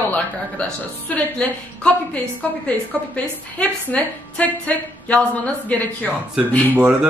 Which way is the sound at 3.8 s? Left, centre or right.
Left.